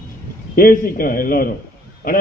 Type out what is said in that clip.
பேசிக்கலாம் எல்லாரும். ஆனால்